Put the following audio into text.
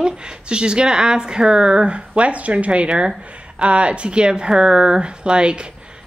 So she's gonna ask her Western trainer to give her like